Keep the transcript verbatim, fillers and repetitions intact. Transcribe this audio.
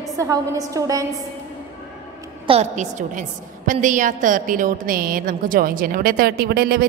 How many students? Thirty students. അപ്പോൾ എന്ത് ചെയ്യുക? തേർട്ടിയിലോട്ട് നേരെ നമുക്ക് ജോയിൻ ചെയ്യണം. ഇവിടെ തേർട്ടി ഇവിടെ അല്ലേ?